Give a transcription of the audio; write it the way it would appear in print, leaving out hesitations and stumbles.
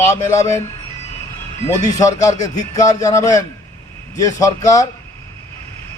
পা মেলাবেন, মোদী সরকারকে ধিক্কার জানাবেন, যে সরকার।